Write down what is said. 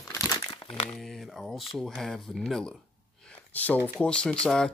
And I also have vanilla. So, of course, since I